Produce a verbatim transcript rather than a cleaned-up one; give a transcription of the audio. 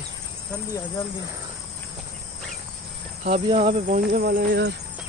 जल्दी आ जल्दी। अब यहाँ पे पहुँचने वाले हैं यार।